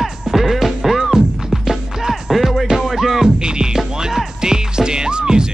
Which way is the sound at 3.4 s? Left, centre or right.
Right.